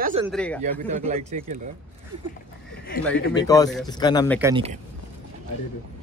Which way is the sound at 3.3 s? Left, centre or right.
Centre.